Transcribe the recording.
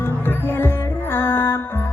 เห็นราม